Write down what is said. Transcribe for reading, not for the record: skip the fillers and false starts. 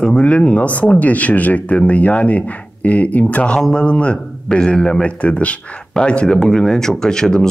Ömürlerini nasıl geçireceklerini, yani imtihanlarını belirlemektedir. Belki de bugün en çok kaçırdığımız